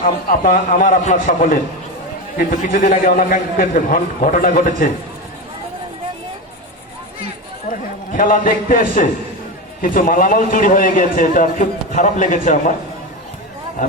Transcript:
আমার আপনার সকলের। কিন্তু কিছুদিন আগে অনাকাঙ্ক্ষিত ঘটনা ঘটেছে। খেলা দেখতে এসে কিছু মালামাল চুরি হয়ে গেছে, এটা খুব খারাপ লেগেছে আমার।